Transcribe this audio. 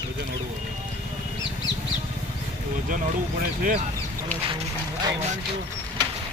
વજન હળવું, વજન હળવું પડે છે.